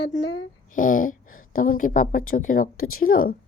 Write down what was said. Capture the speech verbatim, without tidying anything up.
না। হ্যাঁ, তখন কি পাপার চোখে রক্ত ছিল?